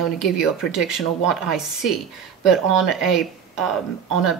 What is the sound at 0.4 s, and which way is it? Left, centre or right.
Speech, centre.